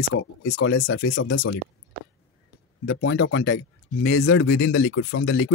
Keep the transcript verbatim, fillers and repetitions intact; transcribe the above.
is called as surface of the solid. The point of contact measured within the liquid, from the liquid.